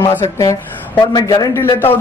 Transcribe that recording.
कमा सकते हैं। और मैं गारंटी लेता हूँ।